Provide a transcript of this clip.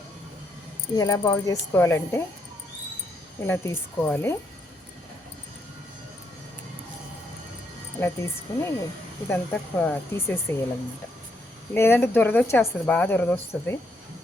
ఎలా బాగు చేసుకోవాలంటే ఇలా తీసుకోవాలి. ఇలా తీసుకుని ఇదంతా తీసేసేయాలన్నమాట. లేదంటే దురద వచ్చేస్తుంది, బాగా దురద వస్తుంది.